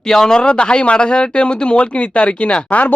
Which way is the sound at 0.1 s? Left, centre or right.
Centre.